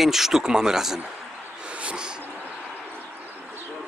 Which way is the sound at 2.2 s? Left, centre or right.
Right.